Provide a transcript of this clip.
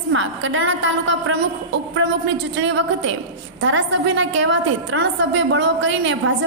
માં કડાણા તાલુકા પ્રમુખ ઉપપ્રમુખની ચૂંટણી વખતે ધારાસભ્યના કહેવાથી 3 સભ્ય બળવો કરીને ભાજપ.